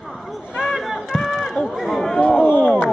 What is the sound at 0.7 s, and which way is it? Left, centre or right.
Speech, centre.